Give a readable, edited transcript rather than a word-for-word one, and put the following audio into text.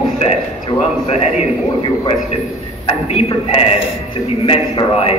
Set to answer any and all of your questions, and be prepared to be mesmerized.